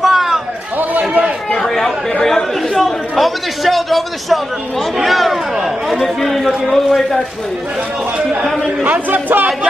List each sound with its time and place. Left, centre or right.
0.0 s chatter: centre
0.7 s a sound: right
1.5 s chatter: centre
2.2 s a man's voice: centre
8.8 s a man's voice: right